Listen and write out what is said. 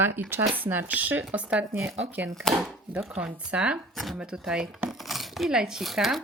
I czas na trzy ostatnie okienka do końca. Mamy tutaj i lajcika.